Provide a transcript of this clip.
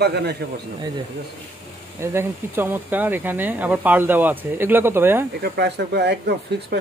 বাগানে এসে পড়ছেন। এই যে এই দেখেন কি চমৎকার, এখানে আবার পার্ল দেওয়া আছে। এগুলো কত ভাইয়া? এটা প্রাইস থাকবে একদম ফিক্সড প্রাইস।